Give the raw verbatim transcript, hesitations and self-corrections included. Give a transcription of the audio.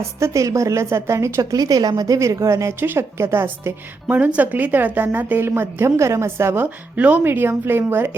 जास्त तेल भरलं जातं आणि चकली तेलामध्ये विरघळण्याची शक्यता असते. म्हणून चकली तळताना तेल मध्यम गरम असावं. Low medium फ्लेमवर.